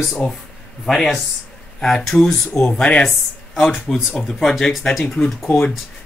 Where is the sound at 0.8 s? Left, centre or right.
Centre.